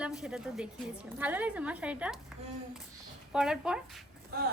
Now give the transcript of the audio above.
সেটা তো দেখিয়েছিলাম। ভালো লাগছে মা শাড়িটা পরার পর?